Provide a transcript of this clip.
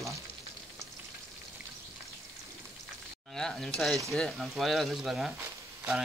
5 நிமிஷம் ஆயிடுச்சு. நம்ம சோயாலாம் வந்துச்சு பாருங்கள்.